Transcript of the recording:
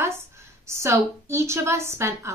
So each of us spent a